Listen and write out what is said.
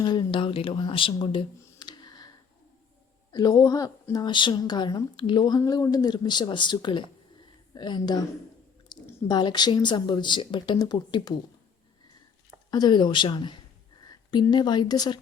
ഉണ്ടാവില്ലേ ലോഹനാശം കൊണ്ട്? ലോഹനാശം കാരണം ലോഹങ്ങൾ കൊണ്ട് നിർമ്മിച്ച വസ്തുക്കൾ എന്താ ബലക്ഷയം സംഭവിച്ച് പെട്ടെന്ന് പൊട്ടിപ്പോവും. അതൊരു ദോഷമാണ്. പിന്നെ വൈദ്യുത.